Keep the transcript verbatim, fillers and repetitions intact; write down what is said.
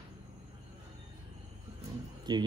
Chiều.